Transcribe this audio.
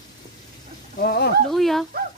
Oo. Luya.